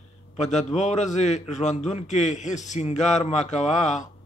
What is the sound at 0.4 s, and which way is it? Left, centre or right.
A man's voice, left.